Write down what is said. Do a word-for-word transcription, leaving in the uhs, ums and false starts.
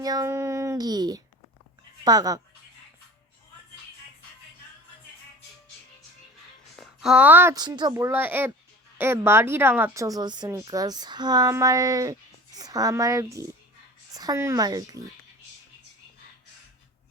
연기 빠각. 아, 진짜 몰라. 애, 애 말이랑 합쳐서 쓰니까 사말, 사말귀, 산말귀.